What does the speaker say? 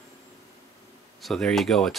So there you go. It's